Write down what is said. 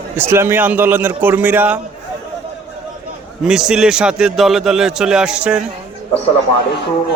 ইসলামী আন্দোলনের কর্মীরা মিছিলের সাথে দলে দলে চলে আসছেন। আসসালামু আলাইকুম।